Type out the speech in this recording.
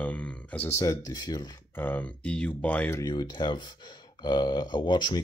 As I said, if you're EU buyer, you would have a watchmaker.